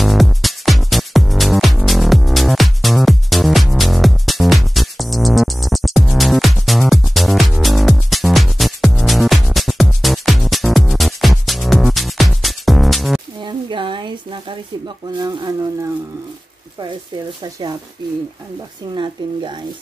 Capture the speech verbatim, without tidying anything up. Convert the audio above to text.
Ayan guys, naka-receive ako ng ano ng parcel sa Shopee. Unboxing natin guys.